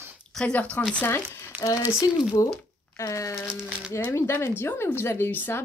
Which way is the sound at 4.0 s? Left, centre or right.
Left.